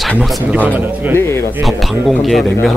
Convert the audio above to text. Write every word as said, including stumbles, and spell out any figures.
잘 먹습니다, 사장님. 네, 맞습니다. 밥 반 공기에 냉면.